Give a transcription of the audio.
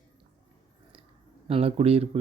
நல்லா குடியிருப்பு.